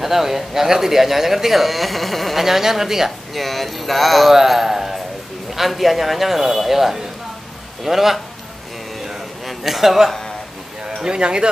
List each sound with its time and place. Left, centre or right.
0.0 s speech: centre
2.4 s speech: centre
3.3 s a man's voice: centre
4.5 s a sound: centre
5.5 s a man's voice: centre
9.0 s a sound: centre
11.1 s speech: right